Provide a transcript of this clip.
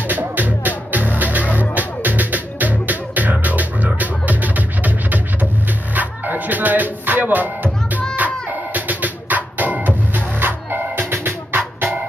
Начинает Сева.